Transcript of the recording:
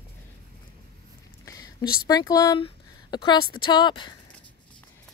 Just sprinkle them across the top.